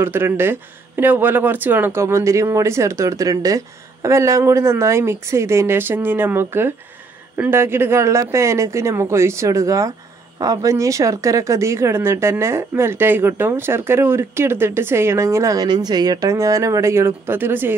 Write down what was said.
കൊടുത്തിട്ടുണ്ട്. പിന്നെ അതുപോലെ കുറച്ച് ഉണക്കമുന്തിരിയും കൂടി ചേർത്ത് കൊടുത്തിട്ടുണ്ട്. അപ്പോൾ എല്ലാം കൂടി നന്നായി മിക്സ് ചെയ്തതിന് ശേഷം ഇനി നമുക്ക് ഉണ്ടാക്കിയെടുക്കാനുള്ള പാനൊക്കെ നമുക്ക് ഒഴിച്ചു കൊടുക്കുക. അപ്പം ഇനി ശർക്കരയൊക്കെ തീ കിടന്നിട്ട് തന്നെ മെൽറ്റായി കിട്ടും. ശർക്കര ഉരുക്കിയെടുത്തിട്ട് ചെയ്യണമെങ്കിൽ അങ്ങനെയും ചെയ്യട്ടെ. ഞാനിവിടെ എളുപ്പത്തിൽ ചെയ്ത്.